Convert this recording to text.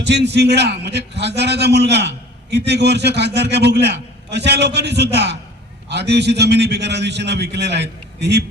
सचिन शिंगडा म्हणजे खासदाराचा मुलगा, कित्येक वर्ष खासदारक्या भोगल्या, अशा लोकांनी सुद्धा आदिवासी जमिनी बिगर आदिवासींना विकलेल्या आहेत. ही.